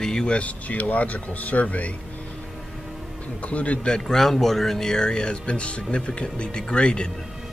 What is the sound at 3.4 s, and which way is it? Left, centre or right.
Speech, left.